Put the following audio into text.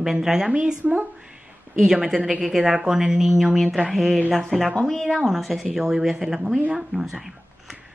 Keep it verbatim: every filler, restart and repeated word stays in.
Vendrá ya mismo y yo me tendré que quedar con el niño mientras él hace la comida, o no sé si yo hoy voy a hacer la comida, no lo sabemos.